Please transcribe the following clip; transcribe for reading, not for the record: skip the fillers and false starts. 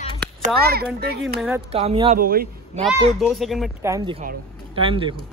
4 घंटे की मेहनत कामयाब हो गई। मैं आपको 2 सेकंड में टाइम दिखा रहा हूँ, टाइम देखो।